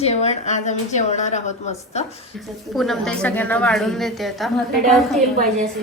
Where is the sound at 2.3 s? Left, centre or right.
Centre.